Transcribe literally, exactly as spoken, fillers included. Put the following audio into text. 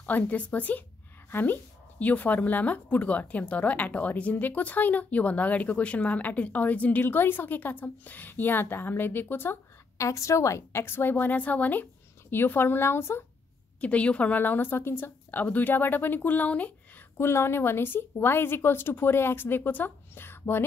अनि त्यसपछि हामी यो फर्मुलामा पुट गर्थ्यौँ, तर एट ओरिजिन दिएको छैन। योभन्दा अगाडिको क्वेसनमा हामी at origin deal गरिसकेका छौँ। यहाँ त हामीलाई दिएको छ x raw why, x why भनेको छ भने यो फर्मुला आउँछ कि त यो फर्मुला लाउन सकिन्छ। अब दुइटाबाट पनि कुन लाउने कुन लाउने भनेपछि y is equals to four x दिएको छ भने।